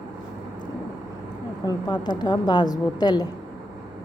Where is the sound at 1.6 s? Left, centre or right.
Centre.